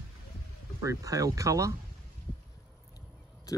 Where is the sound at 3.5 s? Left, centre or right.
Centre.